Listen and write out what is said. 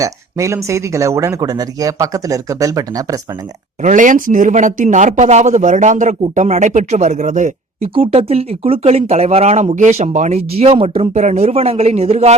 மேலும் செய்திகளை உடனுக்குடன் அறிய பக்கத்துல இருக்க பெல் பட்டனை பிரஸ் பண்ணுங்க. ரிலையன்ஸ் நிறுவனத்தின் 40வது வருடாந்திர கூட்டம் நடைபெற்று வருகிறது. இக்கூட்டத்தில் இக்குழுக்களின் தலைவரான முகேஷ் அம்பானி ஜியோ மற்றும் பிற நிறுவனங்களின் எதிர்கால